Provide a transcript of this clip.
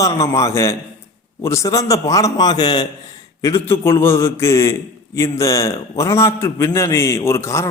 உதாரணமாக, ஒரு சிறந்த பாடமாக எடுத்துக்கொள்வதற்கு இந்த வரலாற்று பின்னணி ஒரு காரணம்.